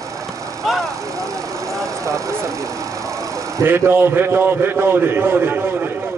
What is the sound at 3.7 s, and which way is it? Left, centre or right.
A man's voice, right.